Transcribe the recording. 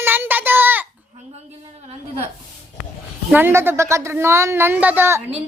ನಂದದು. ಹಂಗಂಗಿಲ್ಲ, ನಂದಿದ. ನಂದದು ಬೇಕಾದ್ರೆ ನಂದದು. ನಿಂದ.